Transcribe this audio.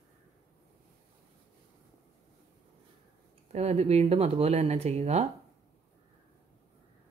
അത് വീണ്ടും അതുപോലെ തന്നെ ചെയ്യുക.